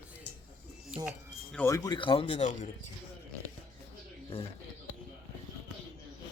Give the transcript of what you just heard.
이런 얼굴이 가운데 나오게 이렇게. 네.